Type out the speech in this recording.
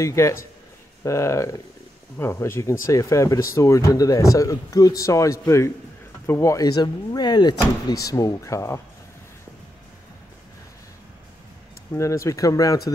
You get, well, as you can see, a fair bit of storage under there. So a good sized boot for what is a relatively small car. And then as we come round to